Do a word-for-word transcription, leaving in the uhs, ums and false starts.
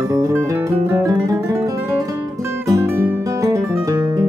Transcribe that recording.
(no speech)